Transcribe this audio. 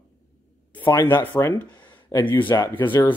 Find that friend and use that, because there's